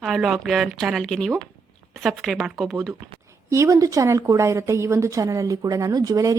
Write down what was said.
Vlog ಚಾನಲ್ಗೆ ನೀವು subscribe ಮಾಡ್ಕೋಬೋದು. ಈ ಒಂದು ಚಾನಲ್ ಕೂಡ ಇರುತ್ತೆ. ಈ ಒಂದು ಚಾನಲಲ್ಲಿ ಕೂಡ ನಾನು ಜ್ಯುವೆಲರಿ.